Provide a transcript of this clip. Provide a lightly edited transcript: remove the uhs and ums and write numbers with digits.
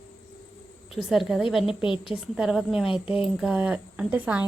చూసారు కదా, ఇవన్నీ పేర్చేసిన తర్వాత మేమైతే ఇంకా అంటే సాయంత్రం.